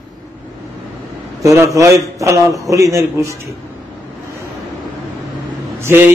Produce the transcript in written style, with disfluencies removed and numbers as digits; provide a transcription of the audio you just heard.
তোরা রয়ের দালাল হরিণের গোষ্ঠী। যে।